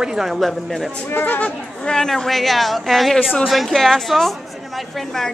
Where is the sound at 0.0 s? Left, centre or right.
Centre.